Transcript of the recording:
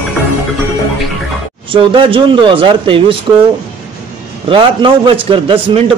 14 जून 2023 को रात 9:10।